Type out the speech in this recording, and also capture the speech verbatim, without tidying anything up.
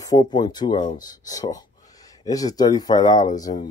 four point two ounce. So this is thirty-five dollars, and